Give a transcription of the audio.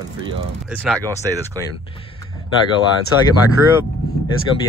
For y'all. It's not gonna stay this clean. Not gonna lie. Until I get my crib, it's gonna be